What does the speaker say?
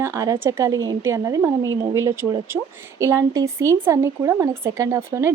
అరాచకాలు ఏంటి అన్నది మనం ఈ మూవీలో చూడొచ్చు. ఇలాంటి సీన్స్ అన్నీ కూడా మనకు సెకండ్ హాఫ్లోనే.